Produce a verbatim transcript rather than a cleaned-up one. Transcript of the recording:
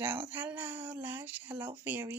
Jones. Hello, Lush. Hello, Fairy.